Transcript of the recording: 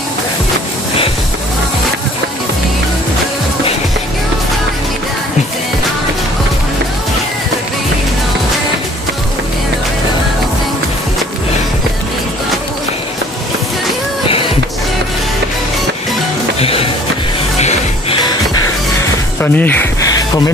ตอนนี้ผมไม่